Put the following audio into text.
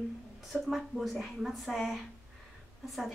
Sức mắt Bun sẽ hay massage. Massage.